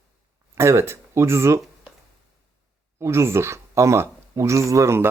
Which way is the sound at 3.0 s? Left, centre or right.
Right.